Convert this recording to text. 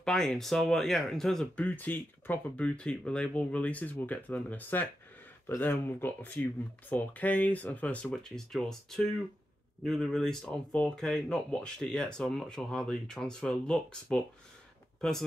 Buying. So yeah, in terms of boutique, proper boutique label releases, we'll get to them in a sec. But then we've got a few 4Ks, and first of which is Jaws 2, newly released on 4K. Not watched it yet, so I'm not sure how the transfer looks, but personally